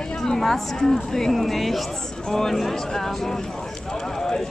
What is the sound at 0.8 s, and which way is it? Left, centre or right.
Speech, centre.